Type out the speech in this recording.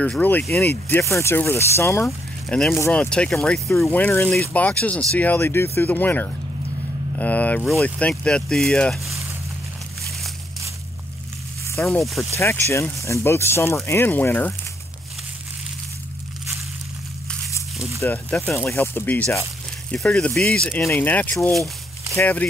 There's really any difference over the summer, and then we're going to take them right through winter in these boxes and see how they do through the winter. I really think that the thermal protection in both summer and winter would definitely help the bees out. You figure the bees in a natural cavity.